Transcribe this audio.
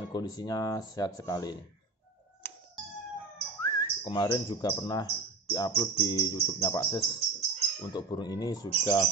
Kondisinya sehat sekali ini. Kemarin juga pernah diupload di YouTube-nya Pak Sis. Untuk burung ini sudah.